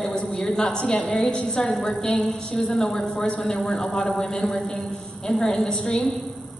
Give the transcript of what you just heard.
It was weird not to get married. She started working. She was in the workforce when there weren't a lot of women working in her industry.